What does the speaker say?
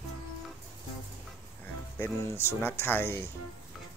เป็นสุนัขไทย